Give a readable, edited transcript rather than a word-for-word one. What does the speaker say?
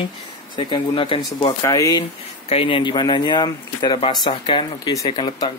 Saya akan gunakan sebuah kain, kain yang di mananya kita dah basahkan. Okey, saya akan letak.